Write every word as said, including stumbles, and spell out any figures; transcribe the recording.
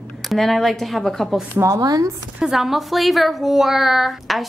And then I like to have a couple small ones because I'm a flavor whore. I